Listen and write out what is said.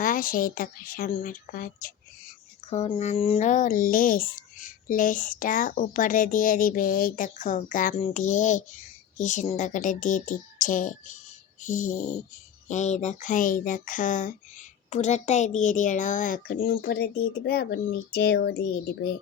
পাশ, এই দেখো সামনের পাশ। এখন আনলো লেসটা উপরে দিয়ে দিবে। এই দেখো গাম দিয়ে কি সুন্দর করে দিয়ে দিচ্ছে। এই দেখো, এই দেখো, পুরোটাই দিয়ে দিল। এখন উপরে দিয়ে দিবে, আবার নিচেও দিয়ে দিবে।